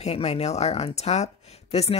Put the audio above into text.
Paint my nail art on top. This nail